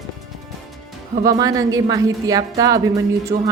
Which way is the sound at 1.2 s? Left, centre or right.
Centre.